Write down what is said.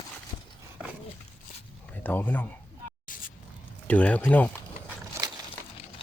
ไปต่อพี่น้อง เจอแล้วพี่น้อง